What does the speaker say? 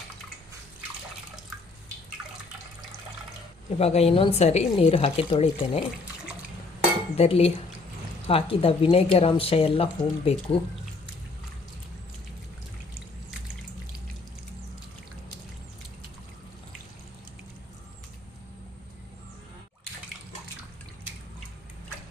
ಇವಾಗ ಇನ್ನೊಂದು ಸರಿ ನೀರು ಹಾಕಿ ತೊಳಿತೇನೆ. ಇದರಲ್ಲಿ ಹಾಕಿದ ವಿನೆಗರ್ ಅಂಶ ಎಲ್ಲ ಹೋಗಬೇಕು.